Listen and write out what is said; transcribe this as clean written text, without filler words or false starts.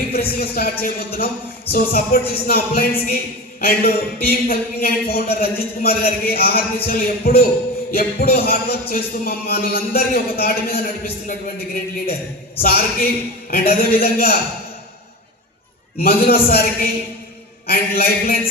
ఫ్రెష్గా స్టార్ట్ చేయబోతున్నాం. So support చేసిన అప్లయన్స్కి and team helping and founder Ranjith Kumar గారికి, ఆహర్నిశలు ఎప్పుడు ఎప్పుడు హార్డ్ వర్క్ చేస్తూ మమ్మల్ని అందరినీ ఒక తాటి మీద నడిపిస్తున్నటువంటి గ్రేట్ లీడర్ సార్కి, అండ్ అదేవిధంగా మంజునాథ్ సార్కి and life lines.